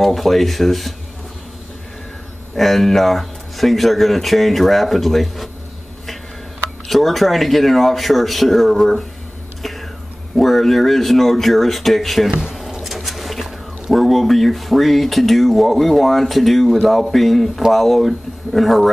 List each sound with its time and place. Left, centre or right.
0.0 s speech: centre
2.5 s speech: centre
6.9 s speech: centre
9.6 s whispering: centre
10.3 s speech: centre
12.3 s speech: centre
12.7 s a sound: centre
13.9 s speech: centre